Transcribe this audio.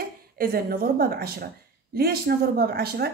إذا نضربه ب10. ليش نضربه ب10؟